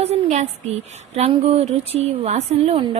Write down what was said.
గ్యాస్కి రంగు, రుచి, వాసనలు ఉండవు.